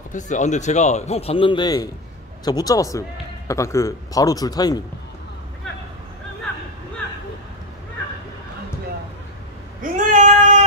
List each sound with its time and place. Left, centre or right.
0.1 s a man's voice: left
9.8 s female singing: right